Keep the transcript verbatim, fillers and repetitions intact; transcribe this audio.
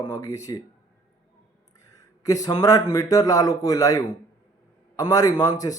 માગીએ છીએ કે સમ્રાટ મીટર આ લોકોએ લાવ્યું. અમારી માંગ છે.